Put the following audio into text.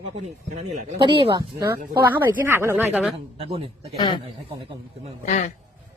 ว่าพอดีขนาดนี้แหละ พอดีบ่เนาะเพราะว่าเขาไม่ได้กินหักมันหรอกน้อยก่อนเนาะ ด้านบนนี่ตะแกรงให้กล้องขึ้นมา อ่า